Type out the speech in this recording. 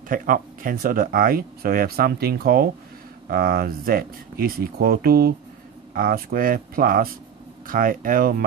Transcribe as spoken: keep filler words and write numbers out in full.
Take out, cancel the I. So you have something called uh, Z is equal to R square plus chi L.